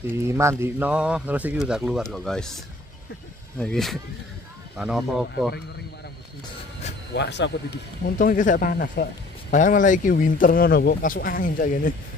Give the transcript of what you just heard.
Dimandikno terus iki udah keluar kok, guys. Iki ana apa-apa. Puasa aku iki. Untung iki saya panas, Pak. Padahal malah iki winter ngono kok masuk angin cak gini.